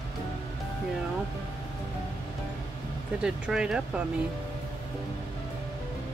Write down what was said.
You know, that it dried up on me.